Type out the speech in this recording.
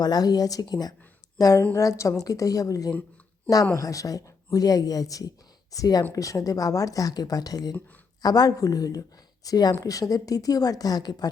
বলা হইয়াছে কিনা। নরেন্দ্রনাথ চমকিত হইয়া বলিলেন, না মহাশয়, ভুলিয়া গিয়াছি। শ্রীরামকৃষ্ণদেব আবার তাহাকে পাঠাইলেন। আবার ভুল হইল। শ্রীরামকৃষ্ণদেব তৃতীয়বার তাহাকে।